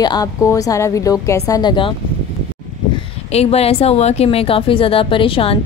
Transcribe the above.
आपको सारा व्लॉग कैसा लगा। एक बार ऐसा हुआ कि मैं काफ़ी ज़्यादा परेशान।